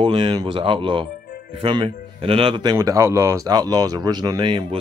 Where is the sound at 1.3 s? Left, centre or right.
Left.